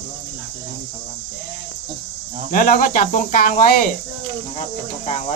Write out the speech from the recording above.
แล้วเราก็จับตรงกลางไว้นะครับจับตรงกลางไว้